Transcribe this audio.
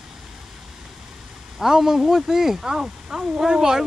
เอ้ามึงพูดสิ เอ้า ไม่บอก